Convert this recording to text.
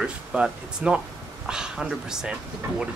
But it's not 100% water.